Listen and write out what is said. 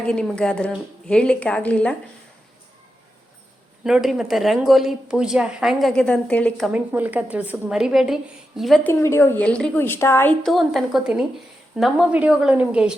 ನಿಮ್ಗೆ ಅದನ್ನು ಹೇಳಲಿಕ್ಕೆ ಆಗಲಿಲ್ಲ ನೋಡ್ರಿ. ಮತ್ತು ರಂಗೋಲಿ ಪೂಜಾ ಹೆಂಗಾಗ್ಯದ ಅಂತೇಳಿ ಕಮೆಂಟ್ ಮೂಲಕ ತಿಳಿಸೋದು ಮರಿಬೇಡ್ರಿ. ಇವತ್ತಿನ ವಿಡಿಯೋ ಎಲ್ರಿಗೂ ಇಷ್ಟ ಆಯಿತು ಅಂತ ಅನ್ಕೋತೀನಿ. ನಮ್ಮ ವಿಡಿಯೋಗಳು ನಿಮಗೆ ಇಷ್ಟ.